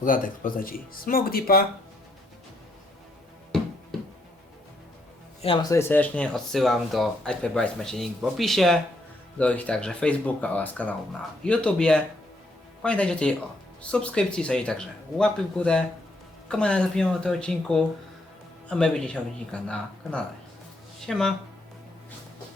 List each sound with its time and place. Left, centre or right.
0.0 s speech: left
5.4 s speech: centre